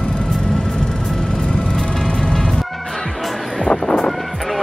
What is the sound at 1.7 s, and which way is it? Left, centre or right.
Music, centre.